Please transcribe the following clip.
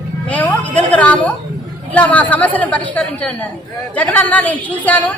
మేము విధులకు రాము, ఇట్లా మా సమస్యలను పరిష్కరించండి అని. జగనన్న నేను చూశాను.